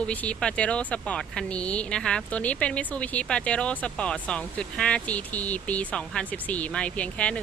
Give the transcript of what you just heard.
Mitsubishi Pajero Sport คันนี้นะคะ ตัวนี้เป็น Mitsubishi Pajero Sport 2.5 GT ปี 2014 ไมล์เพียงแค่